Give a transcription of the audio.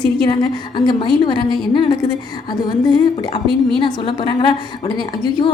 சிரிக்கிறாங்க. அங்கே மயில் வராங்க. என்ன நடக்குது? அது வந்து அப்படின்னு மீனா சொல்ல போகிறாங்களா? உடனே ஐயோ.